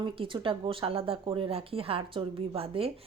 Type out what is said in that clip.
আমি কিছুটা গোশ আলাদা করে রাখি হাড় চর্বি বাদে।